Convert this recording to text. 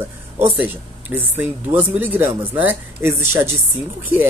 Ou seja, existem 2 miligramas, né? Existe a de 5, que é